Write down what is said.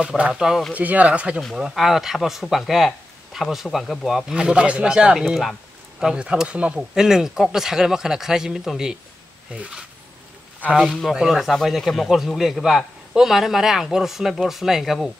Pura to. Sisi ara saichung boro. A thapa supang khe, thapa supang khe bo. Bo ta sumasa mi. Thapa suma phu. Nwng kok to sagre ma khana khana simi tong di. Hei. A mokol rwchabai na khe mokol nukli hwnkhe ba. O mare mare ang boro sunai boro sunai hwnkhe bo.